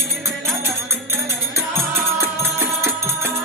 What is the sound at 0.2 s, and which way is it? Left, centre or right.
Music, centre.